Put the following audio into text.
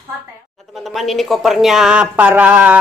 Nah, teman-teman, ini kopernya para